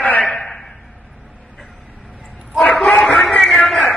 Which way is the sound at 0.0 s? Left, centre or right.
Left.